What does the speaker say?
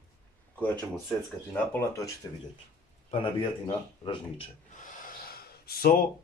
Koja ćemo seckati napola, to ćete vidjeti. Pa nabijati na ražnjiće. So.